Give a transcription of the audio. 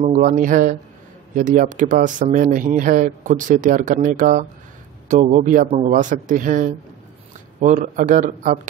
मंगवानी है। यदि आपके पास समय नहीं है खुद से तैयार करने का तो वो भी आप मंगवा सकते हैं। और अगर आपके